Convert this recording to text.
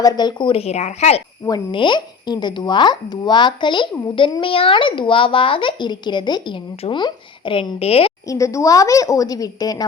அவர்கள் கூறுகிறார்கள். 1, இந்த துவா துவாக்களில் முதன்மையான துவாவாக இருக்கிறது என்றும், 2, இந்த துவாவை ஓதிவிட்டு